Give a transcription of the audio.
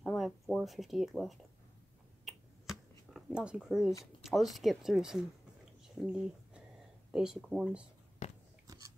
I only have 458 left. Nelson Cruz. I'll just skip through some of the basic ones.